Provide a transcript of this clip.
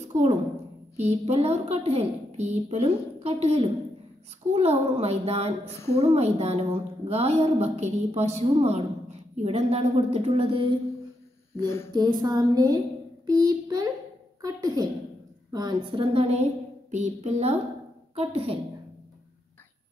സ്കൂളും. പീപ്പൽ അവർ കട്ട്ഹൽ, പീപ്പലും കട്ട്ഹലും. School our Maidan, സ്കൂളും മൈതാനവും. ഗായ് അവർ ബക്കരി, പശുവും ആടും. ഇവിടെ എന്താണ് കൊടുത്തിട്ടുള്ളത്? ഗർ കെ സാമനെ പീപ്പൽ കട്ട്ഹൽ. ആൻസർ എന്താണ്? പീപ്പൽ അവർ കട്ട്ഹൽ.